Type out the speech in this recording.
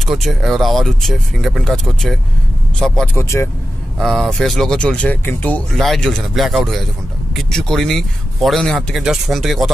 করছে, এবার আওয়াজ হচ্ছে, ফিঙ্গারপ্রিন্ট কাজ করছে, সব কাজ করছে, ফেস লকও চলছে, কিন্তু লাইট জ্বলছে না, ব্ল্যাক আউট হয়ে আছে ফোনটা। কিচ্ছু করিনি, পরে উনি হাত থেকে জাস্ট ফোন থেকে কথা।